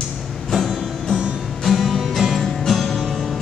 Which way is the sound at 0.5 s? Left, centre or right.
Centre.